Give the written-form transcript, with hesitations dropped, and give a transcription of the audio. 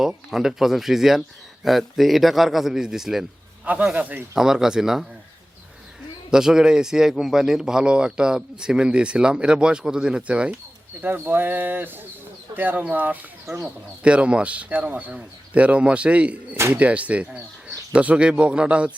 100% Friesian. এটা কার কাছে বীজ দিছিলেন? আপনার কাছেই। আমার কাছে না? দর্শক, এটা এসিআই কোম্পানির ভালো একটা সিমেন্ট দিয়েছিলাম। এটা বয়স কতদিন হচ্ছে ভাই? এটার বয়স 13 মাসের মতন হবে। 13 মাস। 13 মাসের মতো। 13 মাসেই হিটে আসছে। হ্যাঁ। দর্শক, এই বকনাটা হচ্ছে।